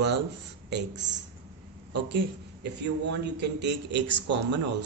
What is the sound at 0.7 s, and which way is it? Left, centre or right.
Speech, right.